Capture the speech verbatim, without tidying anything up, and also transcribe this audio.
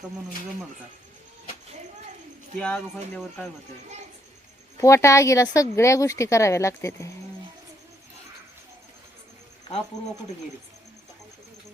का म्हणून जमल का? ती आग व्हायल्यावर काय होतंय? पोटा आगीला सगळ्या गोष्टी कराव्या लागते ते. अपूर्व कुठे गेली?